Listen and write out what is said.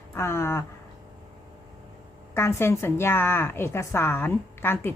การเซ็นสัญญา เอกสาร การติด